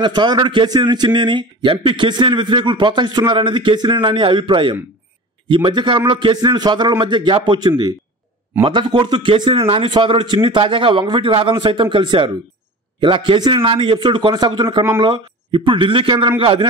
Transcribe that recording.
సోదరుడు కేశినేని చిన్నిని ఎంపీ కేశినేని వ్యతిరేకులు ప్రోత్సహిస్తున్నారనేది కేశినేని నాని అభిప్రాయం. ఈ మధ్యకాలంలో కేశినేని సోదరుల మధ్య గ్యాప్ వచ్చింది. మద్దతు కోరుతూ కేశినేని నాని సోదరుడు చిన్ని తాజాగా వంగవీటి రాధను సైతం కలిశారు. ఇలా కేశినేని నాని ఎపిసోడ్ కొనసాగుతున్న క్రమంలో ఇప్పుడు ఢిల్లీ కేంద్రంగా అధినేత